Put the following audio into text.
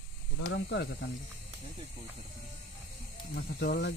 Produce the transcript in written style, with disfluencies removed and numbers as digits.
Oram का कतन। मस्त डर लग।